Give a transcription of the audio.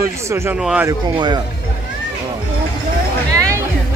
De São Januário, como é. Ó.